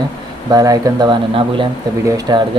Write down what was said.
Bell icon दबाना ना भूलें। तो वीडियो स्टार्ट।